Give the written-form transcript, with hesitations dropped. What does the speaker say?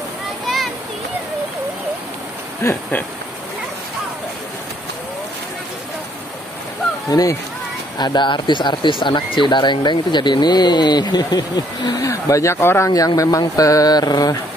Ini ada artis-artis anak Cidarengdeng itu, jadi ini banyak orang yang memang.